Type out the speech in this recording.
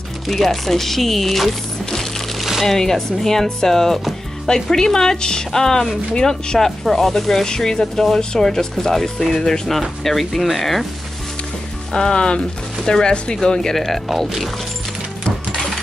We got some cheese and we got some hand soap. Like pretty much, we don't shop for all the groceries at the dollar store just because obviously there's not everything there. The rest we go and get it at Aldi.